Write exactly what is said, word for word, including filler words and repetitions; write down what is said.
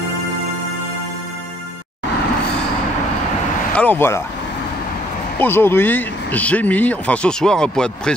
Alors voilà. Aujourd'hui, j'ai mis, enfin ce soir, pour être précis,